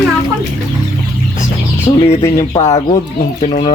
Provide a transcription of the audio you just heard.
Sulitin yung pagod nung pinuno.